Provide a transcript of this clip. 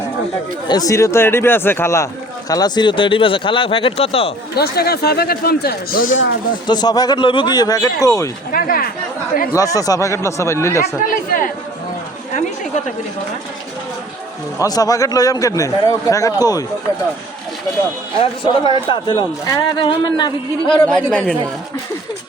এ সিরতে এডি আছে খালা, খালা সিরতে এডি আছে। খালা, প্যাকেট কত? 10 টাকা, 6 প্যাকেট 50। তো ছ প্যাকেট লইব কি? প্যাকেট কই? কাকা। লসা ছ প্যাকেট লসা বাইলি লসা। একটা লইছে। আমি সেই কথা বলি বাবা। অ, ছ প্যাকেট লইয়াম কেটনে? প্যাকেট কই? ছোট প্যাকেটটা হাতে। আর রহমান নাবিদগিরি।